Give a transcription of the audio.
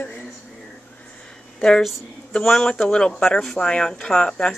There's the one with the little butterfly on top.